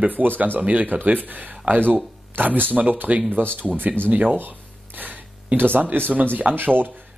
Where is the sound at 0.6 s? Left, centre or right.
Right.